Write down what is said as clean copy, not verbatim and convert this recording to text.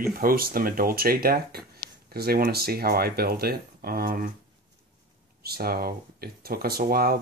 Repost the Madolche deck because they want to see how I build it. So it took us a while,